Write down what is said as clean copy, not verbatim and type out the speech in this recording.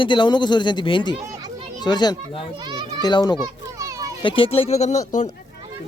ते लावू नको सुदर्शन, ती भेंती. सुदर्शन, ते लावू नको. त्या केकला इकडे कर ना तोंड.